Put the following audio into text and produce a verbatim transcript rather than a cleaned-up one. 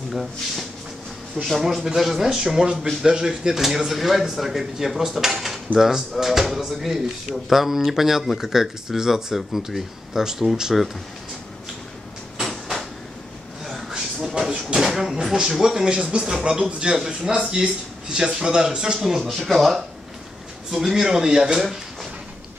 Да. Слушай, а может быть даже, знаешь что, может быть даже их нет, не разогревай до сорока пяти, я просто да. Сейчас, а, разогрею и все. Там непонятно, какая кристаллизация внутри, так что лучше это. Так, сейчас лопаточку возьмем. Ну слушай, вот и мы сейчас быстро продукт сделаем. То есть у нас есть сейчас в продаже все, что нужно. Шоколад, сублимированные ягоды.